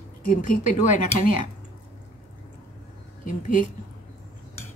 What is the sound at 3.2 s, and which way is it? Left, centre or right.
Speech, left.